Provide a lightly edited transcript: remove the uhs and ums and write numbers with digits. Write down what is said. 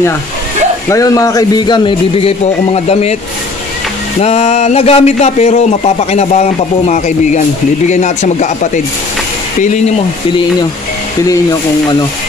Niya. Ngayon mga kaibigan, may bibigay po ako mga damit na nagamit na pero mapapakinabangan pa po mga kaibigan. Bibigay natin sa magkakapatid. Piliin niyo mo, piliin niyo. Piliin niyo kung ano.